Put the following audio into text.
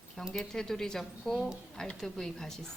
경계 테두리 잡고 Alt V 가시.